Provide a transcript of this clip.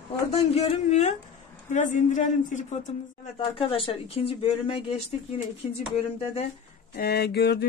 Oradan görünmüyor. Biraz indirelim tripodumuzu. Evet arkadaşlar, ikinci bölüme geçtik. Yine ikinci bölümde de gördüğünüz